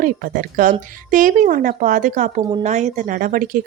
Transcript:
குறைப்பதற்கு தேவையான பாதுகாப்பு முன்னாயத்த நடவடிக்கை.